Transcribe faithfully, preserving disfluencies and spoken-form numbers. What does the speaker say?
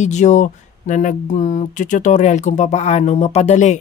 Video na nag-tutorial kung paano mapadali.